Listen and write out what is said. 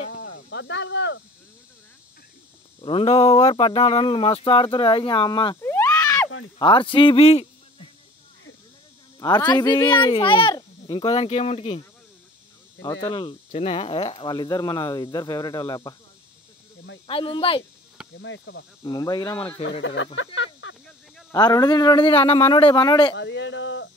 రెండో ఓవర్ 14 రన్లు మస్తు ఆడుతారు. అయ్యా అమ్మ ఆర్సీబీ ఇంకో దానికి ఏముంటికి అవతల చెన్నై. వాళ్ళిద్దరు మన ఇద్దరు ఫేవరెట్ వాళ్ళు అప్ప. ముంబై కూడా మనకు ఫేవరెట్ అప్ప. రెండు తిండి అన్న మనోడే మనోడే.